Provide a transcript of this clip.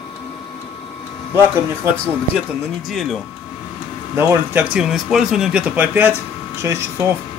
Бака мне хватило где-то на неделю. Довольно-таки активное использование, где-то по 5-6 часов.